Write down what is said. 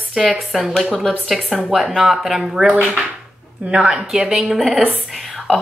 Lipsticks and liquid lipsticks and whatnot that I'm really not giving this a